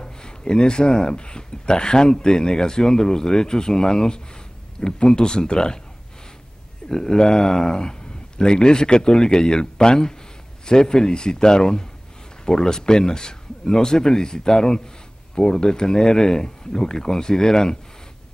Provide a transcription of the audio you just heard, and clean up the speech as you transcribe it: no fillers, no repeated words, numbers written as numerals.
En esa tajante negación de los derechos humanos, el punto central. La Iglesia Católica y el PAN se felicitaron por las penas, no se felicitaron por detener lo que consideran